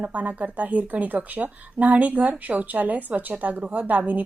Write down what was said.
अन्नपानाकरता हिरकणी कक्ष, न्हाणीघर, शौचालय, स्वच्छतागृह, दामिनी.